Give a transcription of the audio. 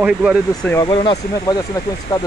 Honra e glória do Senhor. Agora o Nascimento vai descendo aqui uma escada.